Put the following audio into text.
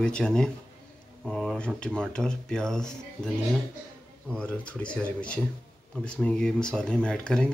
हुए चने और टमाटर, प्याज, धनिया और थोड़ी सी हरी मिर्चें। अब इसमें ये मसाले हम ऐड करेंगे।